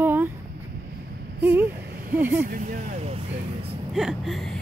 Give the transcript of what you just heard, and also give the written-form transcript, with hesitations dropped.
Слюнявился весь.